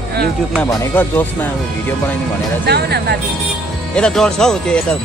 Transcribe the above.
युट्युबमा भनेको जोसमा भिडियो बनाइनु भनेर चाहिँ। जाऊ न भाभी। यता डर छ हौ त्यो यता।